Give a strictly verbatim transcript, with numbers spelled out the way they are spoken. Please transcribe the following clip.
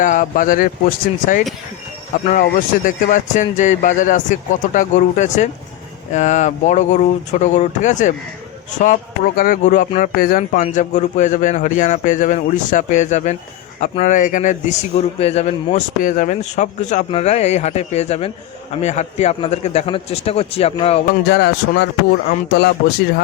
বাজারের পশ্চিম সাইড। আপনারা অবশ্যই দেখতে পাচ্ছেন যে এই বাজারে আজকে কতটা গরু উঠেছে। আহ, বড় গরু, ছোট গরু, ঠিক আছে, সব প্রকারের গরু আপনারা পেয়ে যাবেন। পাঞ্জাব গরু পেয়ে যাবেন, হরিয়ানা পেয়ে যাবেন, উড়িষ্যা পেয়ে যাবেন, আপনারা এখানে দেশি গরু পেয়ে যাবেন, মোষ পেয়ে যাবেন, সব কিছু আপনারা এই হাটে পেয়ে যাবেন। আমি হাটটি আপনাদেরকে দেখানোর চেষ্টা করছি। আপনারা এবং যারা সোনারপুর, আমতলা, বসিরহাট।